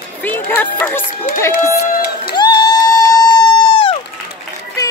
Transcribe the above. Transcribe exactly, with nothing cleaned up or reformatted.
Fee got first place. Woo!